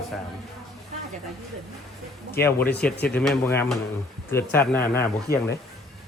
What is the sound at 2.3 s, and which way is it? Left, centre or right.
A man's voice, centre.